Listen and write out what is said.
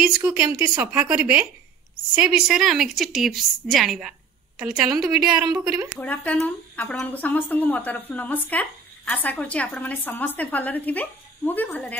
ଫ୍ରିଜକୁ କେମିତି ସଫା କରିବେ ସେ ବିଷୟରେ ଆମେ କିଛି ଟିପ୍ସ ଜାଣିବା। ତାହେଲେ ଚାଲନ୍ତୁ ଭିଡ଼ିଓ ଆରମ୍ଭ କରିବା। ଗୁଡ୍ ଆଫ୍ଟରନୁନ୍, ଆପଣମାନଙ୍କୁ ସମସ୍ତଙ୍କୁ ମୋ ତରଫରୁ ନମସ୍କାର। ଆଶା କରୁଛି ଆପଣମାନେ ସମସ୍ତେ ଭଲରେ ଥିବେ, ମୁଁ ବି ଭଲରେ।